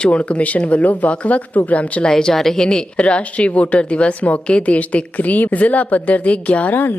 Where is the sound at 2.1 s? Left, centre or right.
Centre.